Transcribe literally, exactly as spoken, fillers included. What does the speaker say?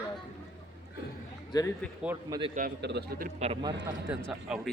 आहे. जरी ते कोर्टमध्ये काम करत असले तरी परमार्थ हा त्यांचा आवडी.